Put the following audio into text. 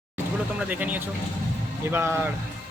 এগুলো তোমরা দেখে নিয়েছো। এবার